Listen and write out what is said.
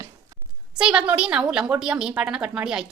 So ಇವಾಗ ನೋಡಿ, ನಾವು ಲಂಗೋಟಿಯ ಮೇನ್ ಪಾರ್ಟನ್ನು ಕಟ್ ಮಾಡಿ ಆಯಿತು.